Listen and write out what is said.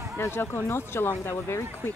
Now, Zeljko, North Geelong, they were very quick.